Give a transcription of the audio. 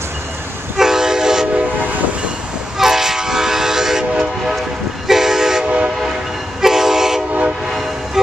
(no speech)